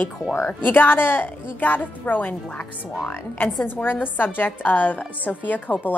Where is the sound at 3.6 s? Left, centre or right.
Left.